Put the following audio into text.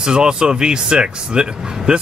This is also a V6. This